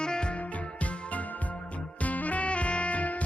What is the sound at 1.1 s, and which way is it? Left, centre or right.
Music, left.